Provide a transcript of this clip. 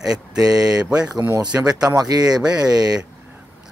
Pues como siempre estamos aquí,